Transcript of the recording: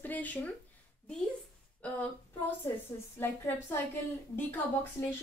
Respiration, these processes like Krebs cycle, decarboxylation.